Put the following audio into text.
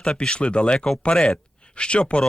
Та пішли далеко вперед, що.